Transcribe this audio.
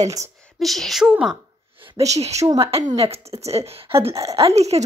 ماشي حشومه، ماشي حشومه انك هاد اللي.